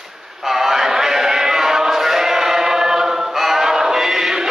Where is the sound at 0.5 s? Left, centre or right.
Centre.